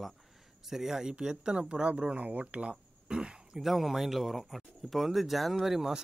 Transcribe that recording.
சரியா? இப்போ எத்தனை புறா ப்ரோ நான் ஓட்டலாம், இதுதான் உங்கள் மைண்டில் வரும். இப்போ வந்து ஜான்வரி மாதம்.